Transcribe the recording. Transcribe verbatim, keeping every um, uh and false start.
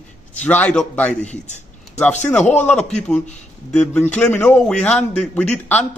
dried up by the heat. I've seen a whole lot of people, they've been claiming, oh, we hand, we did hand.